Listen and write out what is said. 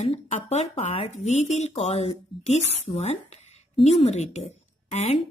Upper part we will call this one numerator and